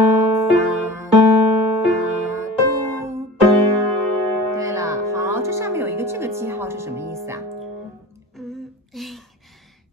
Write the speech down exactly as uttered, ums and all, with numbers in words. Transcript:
发发哆。对了，好，这上面有一个这个记号是什么意思啊？嗯。